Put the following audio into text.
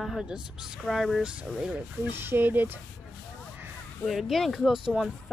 900 subscribers. I really appreciate it. We're getting close to 1,000.